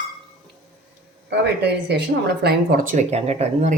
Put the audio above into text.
റവ ഇട്ടതിന് ശേഷം നമ്മൾ ഫ്ലെയിം കുറച്ച് വെക്കാം കേട്ടോ. എന്നറിയാം.